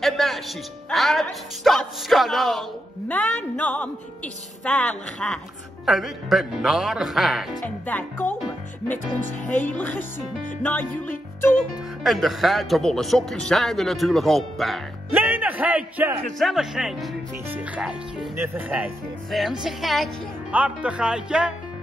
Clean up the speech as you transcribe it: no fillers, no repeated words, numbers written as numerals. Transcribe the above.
En meisjes uit Stadskanaal. Mijn naam is Veiligheid. En ik ben Narigheid. En wij komen met ons hele gezin naar jullie toe. En de geitenwolle sokjes zijn er natuurlijk ook bij. Lenigheidje. Gezelligheidje. Vissigheidje. Nuffigheidje. Vunzigheidje. Hartigheidje.